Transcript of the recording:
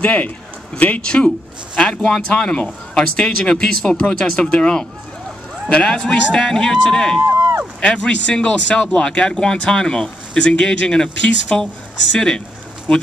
Today, they too, at Guantanamo, are staging a peaceful protest of their own. That as we stand here today, every single cell block at Guantanamo is engaging in a peaceful sit-in with